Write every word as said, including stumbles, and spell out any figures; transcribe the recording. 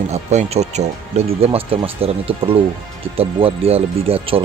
Apa yang cocok, dan juga master-masteran itu perlu kita buat dia lebih gacor.